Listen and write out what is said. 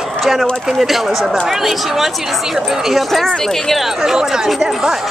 Jenna, what can you tell us about? Apparently she wants you to see her booty. Yeah, apparently. She's sticking it out. I want to see that butt.